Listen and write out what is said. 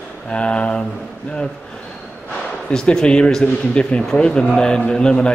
There's definitely areas that we can definitely improve and eliminate.